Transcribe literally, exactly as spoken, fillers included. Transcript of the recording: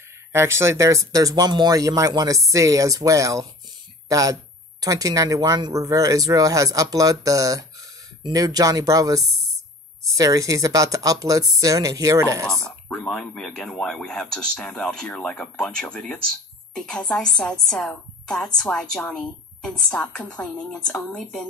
Actually, there's there's one more you might want to see as well. That twenty ninety-one Rivera Israel has uploaded the new Johnny Bravo series he's about to upload soon, and here it is. Oh, Mama, remind me again why we have to stand out here like a bunch of idiots? Because I said so, that's why, Johnny. And stop complaining, it's only been